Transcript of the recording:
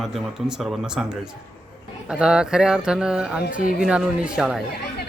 माध्यमातून सर्वांना सांगायचं. आता खऱ्या अर्थानं आमची विनानुदानित शाळा आहे.